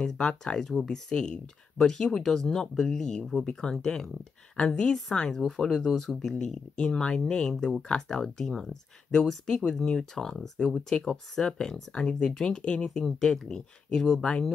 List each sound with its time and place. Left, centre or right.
0.0 s speech: centre